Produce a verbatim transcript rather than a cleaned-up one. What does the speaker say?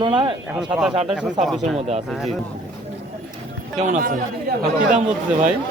তুলনায় সাতাশ আঠাশ ছাব্বিশের মধ্যে আছে। জি, কেমন আছেন? কি দাম বলছে ভাই?